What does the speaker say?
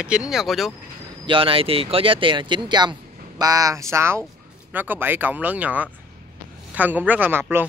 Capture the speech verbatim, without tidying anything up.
Chín nha cô chú. Giò này thì có giá tiền là chín trăm ba mươi sáu. Nó có bảy cộng lớn nhỏ. Thân cũng rất là mập luôn.